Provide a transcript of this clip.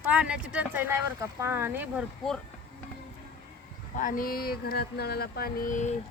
पाण्याची टंचाई नाही बरं का, पाणी भरपूर पाणी, घरात नळाला पाणी.